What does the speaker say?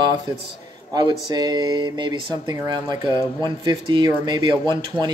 It's, I would say, maybe something around like a 150 or maybe a 120